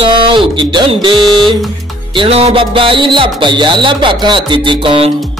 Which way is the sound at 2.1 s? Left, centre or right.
Right.